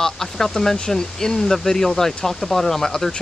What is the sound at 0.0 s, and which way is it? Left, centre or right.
Speech, centre.